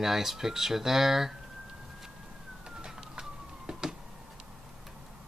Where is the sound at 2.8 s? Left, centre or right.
Centre.